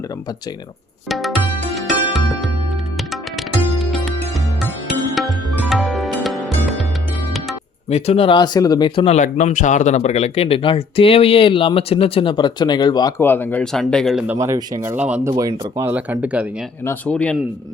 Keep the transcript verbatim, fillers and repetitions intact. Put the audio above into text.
நிறம் பச்சை நிறம். மிதுன ராசி அல்லது மிதுன லக்னம் சார்ந்த நபர்களுக்கு இன்றைய நாள் தேவையே இல்லாமல் சின்ன சின்ன பிரச்சனைகள், வாக்குவாதங்கள், சண்டைகள் இந்த மாதிரி விஷயங்கள்லாம் வந்து போயின்னு இருக்கும். அதெல்லாம் கண்டுக்காதீங்க. ஏன்னா சூரியன்